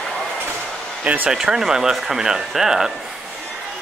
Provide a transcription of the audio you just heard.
And as I turn to my left coming out of that,